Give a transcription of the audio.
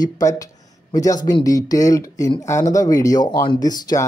GPET, which has been detailed in another video on this channel.